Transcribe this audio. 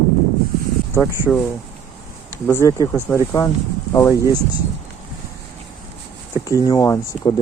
Так що без якихось нарікань, але є такий нюансик один.